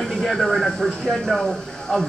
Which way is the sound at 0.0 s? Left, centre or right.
Centre.